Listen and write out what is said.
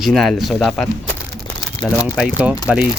Original. So dapat dalawang tie ito. Bali,